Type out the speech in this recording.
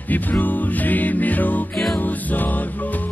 I pruži mi ruke u zoru.